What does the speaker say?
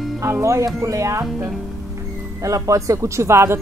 Aloe aculeata, ela pode ser cultivada